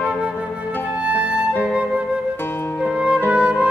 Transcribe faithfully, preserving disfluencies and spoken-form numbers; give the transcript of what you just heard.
(no speech)